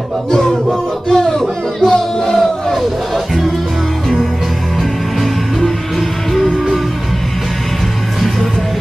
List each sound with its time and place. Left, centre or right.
0.3 s music: centre
5.2 s music: centre